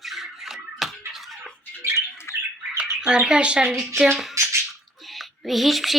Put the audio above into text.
Arkadaşlar bitti. Ve hiçbir şey.